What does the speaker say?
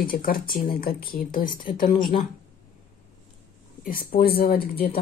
Эти картины какие. То есть это нужно использовать где-то.